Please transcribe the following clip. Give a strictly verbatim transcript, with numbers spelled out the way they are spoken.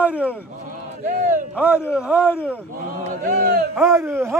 हर हर हर।